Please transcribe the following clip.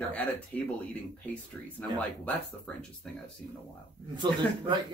They're at a table eating pastries, and I'm like, well, that's the Frenchest thing I've seen in a while. So right.